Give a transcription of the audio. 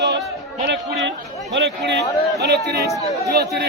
10, মানে 20, মানে 20, মানে 30, 2 30।